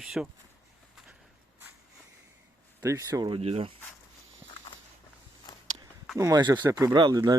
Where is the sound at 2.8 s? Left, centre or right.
Right.